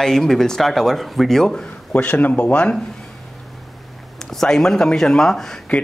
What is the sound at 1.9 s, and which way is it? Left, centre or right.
Speech, left.